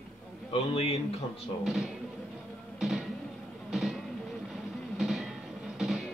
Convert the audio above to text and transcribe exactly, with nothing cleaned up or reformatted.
Only in console.